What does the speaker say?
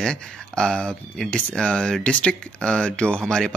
है डिस्ट्रिक्ट जो हमारे।